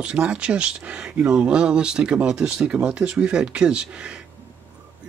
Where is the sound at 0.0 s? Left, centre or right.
Centre.